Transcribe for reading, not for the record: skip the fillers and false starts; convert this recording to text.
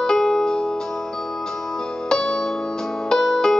(no speech)